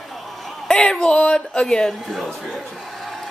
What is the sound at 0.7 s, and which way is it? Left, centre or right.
Speech, centre.